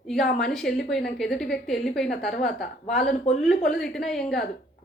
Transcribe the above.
ఇక ఆ మనిషి వెళ్ళిపోయినాక, ఎదుటి వ్యక్తి వెళ్ళిపోయిన తర్వాత వాళ్ళను పొల్లు పొల్లు తిట్టినా ఏం కాదు.